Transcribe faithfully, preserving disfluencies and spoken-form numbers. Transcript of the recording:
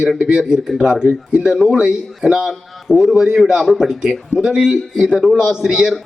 இரண்டு பேர் இருக்கின்றார்கள். இந்த நூலை நான் ஒரு வரி விடாமல் படித்தேன். முதலில் இந்த நூலாசிரியர்.